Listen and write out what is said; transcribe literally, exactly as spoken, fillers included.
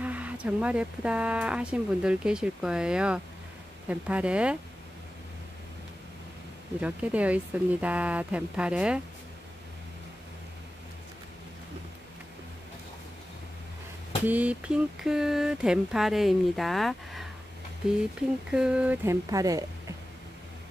아, 정말 예쁘다 하신 분들 계실 거예요. 덴파레 이렇게 되어 있습니다. 덴파레 비핑크 덴파레입니다. 비핑크 덴파레.